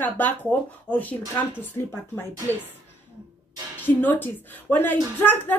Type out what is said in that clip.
Her back home or she'll come to sleep at my place. She noticed when I drank that.